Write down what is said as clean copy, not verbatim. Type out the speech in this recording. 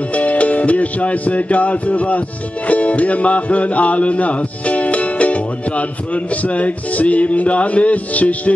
Mir scheißegal für was, wir machen alle nass. Und dann 5, 6, 7, dann ist Schicht.